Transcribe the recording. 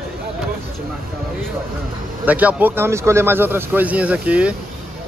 Daqui a pouco nós vamos escolher mais outras coisinhas aqui.